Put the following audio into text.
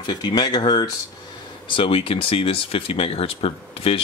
50 megahertz, so we can see this 50 megahertz per division.